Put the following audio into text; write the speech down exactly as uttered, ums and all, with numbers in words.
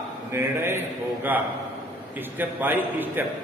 निर्णय होगा, step by step.